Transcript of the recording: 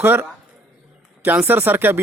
कॅन्सरसारख्या.